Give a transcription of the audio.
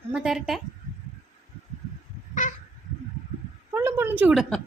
അമ്മ തരട്ടെ? പൊള്ളും പൊള്ളും ചൂടാ.